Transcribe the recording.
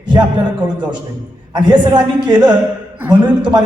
हे आपल्याला कळून जाऊ शकेल. आणि हे सगळं आम्ही केलं म्हणून तुम्हाला.